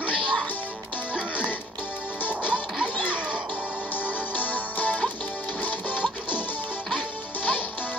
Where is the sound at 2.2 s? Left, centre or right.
Right.